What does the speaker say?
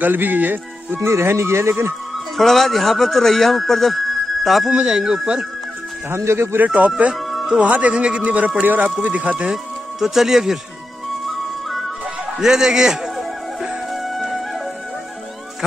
गल भी गई है, उतनी रह नहीं गई है, लेकिन थोड़ा बहुत यहाँ पर तो रही है। हम ऊपर जब टापू में जाएंगे ऊपर, हम जो कि पूरे टॉप पे, तो वहाँ देखेंगे कितनी बर्फ पड़ी है और आपको भी दिखाते हैं। तो चलिए फिर, ये देखिए।